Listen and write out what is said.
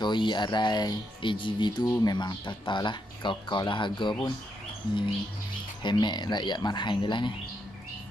Shoei, Arai, AGV tu memang tata lah. Kau-kau lah harga pun. Ni hemat rakyat marhaen je lah ni.